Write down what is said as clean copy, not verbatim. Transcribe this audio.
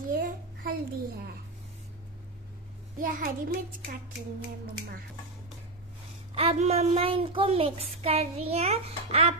ये हल्दी है। ये हरी मिर्च काट रही है मम्मा। अब मम्मा इनको मिक्स कर रही हैं। आप।